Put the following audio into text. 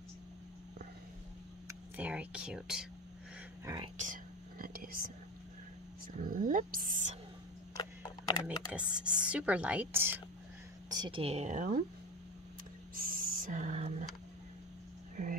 Very cute. All right, I'm gonna do some lips. I'm gonna make this super light to do some.